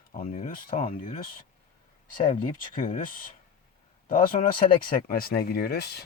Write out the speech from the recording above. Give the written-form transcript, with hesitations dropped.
Anlıyoruz. Tamam diyoruz. Save'leyip çıkıyoruz. Daha sonra select sekmesine giriyoruz.